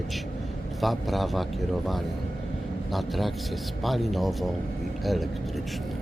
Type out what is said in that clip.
Dwa prawa kierowania na trakcję spalinową i elektryczną.